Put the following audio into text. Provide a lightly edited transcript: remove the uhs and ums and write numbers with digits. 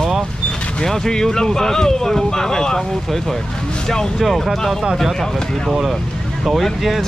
哦，你要去 YouTube 搜寻吃呼美美双呼锤锤，就有看到大甲场的直播了。抖音今天。